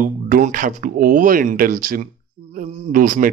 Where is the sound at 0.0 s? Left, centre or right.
Right.